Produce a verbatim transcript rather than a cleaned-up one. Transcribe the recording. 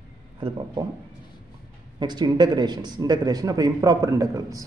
அது பார்ப்போம். Next integrations, integration அப்புறம் இம்ப்ராப்பர் இன்டெக்ரல்ஸ்.